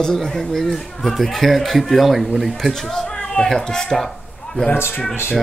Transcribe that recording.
It, I think maybe, that they can't keep yelling when he pitches. They have to stop yelling. That's true.